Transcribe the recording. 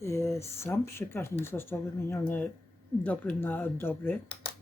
Sam przekaźnik został wymieniony dobry na dobry.